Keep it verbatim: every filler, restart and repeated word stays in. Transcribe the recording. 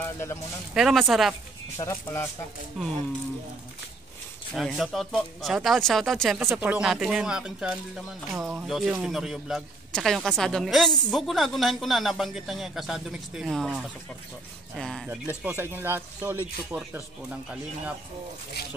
lalamunan. Pero masarap. Masarap, malasa. Hmm. Ayan. Yan, shout out po. Shout out, shout out. Siyempre, support natin yan. Tulungan po yung aking channel naman. Ah. Joseph Oo, yung- Tenorio Vlog. Tsaka yung Kasado Mix. Eh, guguna-gunahin ko na. Nabanggit na niya yung Kasado Mix T V po. Oo. Pasupport po. Yan. God bless po sa inyong lahat. Solid supporters po ng Kalingap.